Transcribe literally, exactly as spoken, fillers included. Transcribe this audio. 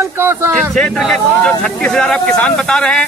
इस क्षेत्र के जो छत्तीस हजार आप किसान बता रहे हैं।